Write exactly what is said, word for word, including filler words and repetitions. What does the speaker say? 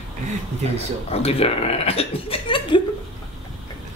似てるでしょ。似てる。